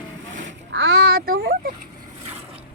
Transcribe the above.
આ તો હું.